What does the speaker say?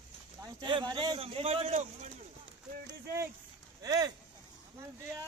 256.